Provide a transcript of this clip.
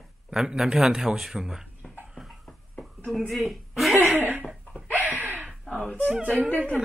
남편한테 하고 싶은 말. 동지. 아우, 진짜 힘들 텐데.